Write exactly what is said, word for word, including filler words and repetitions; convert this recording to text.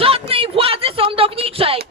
Żadnej władzy sądowniczej!